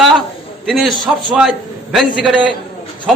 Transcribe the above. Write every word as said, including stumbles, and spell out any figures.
তিনি সবসময় ভেংসি কেটে।